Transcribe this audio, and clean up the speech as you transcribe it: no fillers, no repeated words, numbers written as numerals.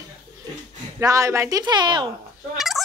Rồi bạn tiếp theo.